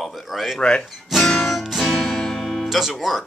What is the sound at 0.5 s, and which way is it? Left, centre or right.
Speech, left.